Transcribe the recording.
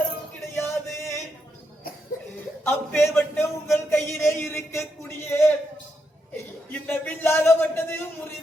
கிடையாது. அப்பேற்பட்ட உங்கள் கையிலே இருக்கக்கூடிய இந்த வில்லாகப்பட்டது.